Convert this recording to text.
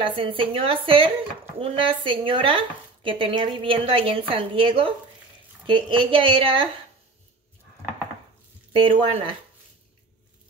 Las enseñó a hacer una señora que tenía viviendo ahí en San Diego, que ella era peruana.